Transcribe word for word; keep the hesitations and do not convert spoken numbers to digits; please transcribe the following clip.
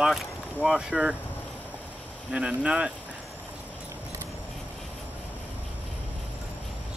Lock washer and a nut.